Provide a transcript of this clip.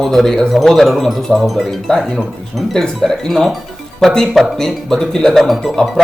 ಸಹೋದರರು ಮತ್ತು ಸಹೋದರಿ ಅಂತ ಈ ನೋಟಿಫಿಕೇಶನ್ ತಿಳಿಸಿದ್ದಾರೆ. ಇನ್ನು ಪತಿ, ಪತ್ನಿ, ಬದುಕಿಲ್ಲದ ಮತ್ತು.